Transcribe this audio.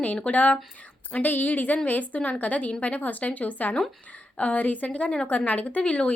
నేను కూడా అంటే ఈ డిజైన్ వేస్తున్నాను కదా, దీనిపైన ఫస్ట్ టైం చూశాను. రీసెంట్గా నేను ఒకరిని అడిగితే వీళ్ళు